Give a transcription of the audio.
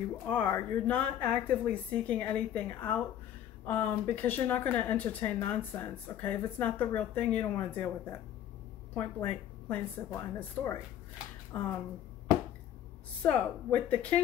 You are. You're not actively seeking anything out because you're not going to entertain nonsense, okay? If it's not the real thing, you don't want to deal with it. Point blank, plain, simple, end of story. So with the King